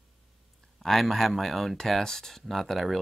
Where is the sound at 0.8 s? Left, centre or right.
Centre.